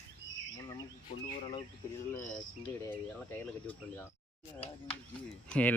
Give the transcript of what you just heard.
நமக்கு கொண்டு போகிற அளவுக்கு பெரிய சிந்து கிடையாது. அதெல்லாம் கையில் கட்டி விட்ட வேண்டியதான்.